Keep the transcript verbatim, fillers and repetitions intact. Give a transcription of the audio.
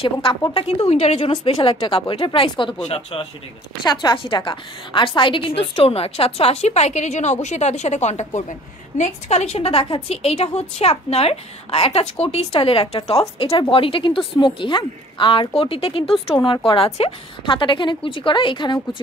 এবং কাপড়টা কিন্তু উইন্টারের জন্য স্পেশাল একটা কাপড়। এটার প্রাইস কত পড়বে? সাতশো আশি টাকা। সাতশো আশি টাকা। আর সাইডে কিন্তু স্টোন ওয়ার্ক, সাতশো আশি। পাইকারির জন্য অবশ্যই তাদের সাথে কন্ট্যাক্ট করবেন। নেক্সট কালেকশনটা দেখাচ্ছি, এইটা হচ্ছে আপনার অ্যাটাচ কোটি স্টাইলের একটা টপস। এটার বডিটা কিন্তু স্মোকি, হ্যাঁ, আর কোটিতে কিন্তু স্টোন ওয়ার্ক করা আছে। হাতাটা এখানে কুচি করা, এখানেও কুচি।